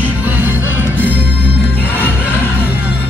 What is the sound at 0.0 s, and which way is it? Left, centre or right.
Music, right.